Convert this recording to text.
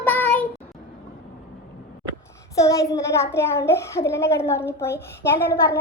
By. So guys, ഇന്നലെ രാത്രി ആയതുകൊണ്ട് അതിൽ തന്നെ കിടന്നുറങ്ങിപ്പോയി. ഞാൻ എന്തായാലും പറഞ്ഞു.